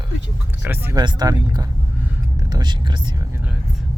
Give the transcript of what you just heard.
Красивая Сталинка. Это очень красиво, мне нравится.